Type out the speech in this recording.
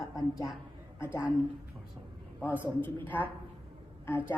ปัญจะอาจารย์ ปสมชุมิทัศน์ อาจารย์